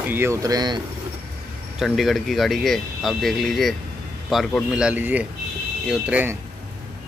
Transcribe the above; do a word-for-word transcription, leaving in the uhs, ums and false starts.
ये उतरे हैं चंडीगढ़ की गाड़ी के, आप देख लीजिए, बारकोड मिला लीजिए, ये उतरे हैं।